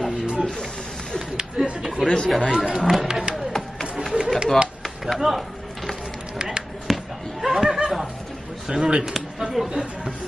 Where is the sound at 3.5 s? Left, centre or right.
Centre.